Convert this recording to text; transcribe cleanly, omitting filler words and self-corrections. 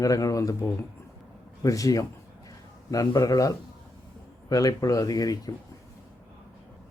சங்கடங்கள் வந்து போகும். விருச்சிகம், நண்பர்களால் வேலைப்பளு அதிகரிக்கும்.